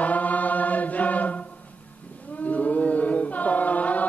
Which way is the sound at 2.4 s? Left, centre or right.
Left.